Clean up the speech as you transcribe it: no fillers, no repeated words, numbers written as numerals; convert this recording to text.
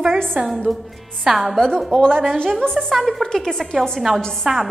Conversando. Sábado ou laranja. E você sabe por que que esse aqui é o sinal de sábado?